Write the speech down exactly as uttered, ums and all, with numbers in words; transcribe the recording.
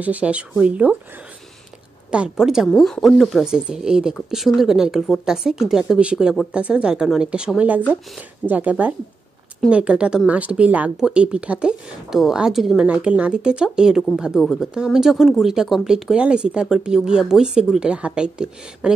শেষ হইল, তারপর যাবো অন্য প্রসেসে। এই দেখো কি সুন্দর করে নারকেল পড়তাছে, কিন্তু এত বেশি করে পড়তাছে না, যার কারণে অনেকটা সময় লাগছে। যাকে এবার নারকেলটা তো মাস্ট বি লাগবো এই পিঠাতে। তো আর যদি তোমরা নারকেল না দিতে চাও এরকমভাবেও হইব। তো আমি যখন গুঁড়িটা কমপ্লিট করে আলাইছি, তারপর পিও গিয়া বইছে গুঁড়িটা হাতাইতে, মানে।